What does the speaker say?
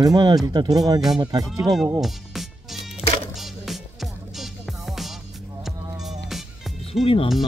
얼마나 일단 돌아가는지 한번 다시 찍어보고. 소리는 안 나.